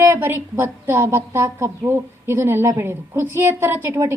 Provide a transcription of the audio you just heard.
ಬರೀ ಭತ್ತ, ಕಬ್ಬು ಇದನ್ನೆಲ್ಲ ಬೆಳೆಯೋದು. ಕೃಷಿಯೇತರ ಚಟುವಟಿಕೆ.